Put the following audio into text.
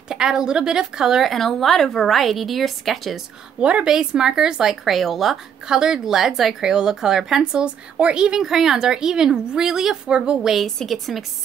To add a little bit of color and a lot of variety to your sketches. Water-based markers like Crayola, colored leads like Crayola color pencils, or even crayons are even really affordable ways to get some exciting